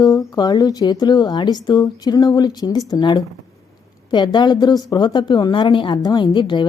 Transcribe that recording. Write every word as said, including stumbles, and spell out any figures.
కాళ్ళు చేతులు ఆడిస్తూ చిరునవ్వులు చిందిస్తున్నాడు. పెద్దాళ్ళిద్దరూ స్పృహ తప్పి ఉన్నారని అర్థమైంది డ్రైవర్.